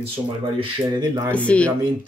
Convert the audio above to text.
Insomma, le varie scene dell'anime, veramente.